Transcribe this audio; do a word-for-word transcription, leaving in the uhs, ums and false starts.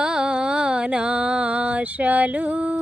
నాశలు.